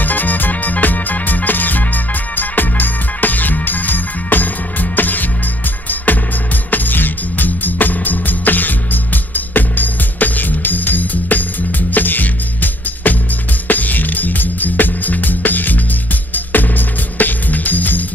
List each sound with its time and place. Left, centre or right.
0.0 s music: left